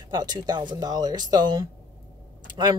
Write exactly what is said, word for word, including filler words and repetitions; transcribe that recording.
About two thousand dollars. So I'm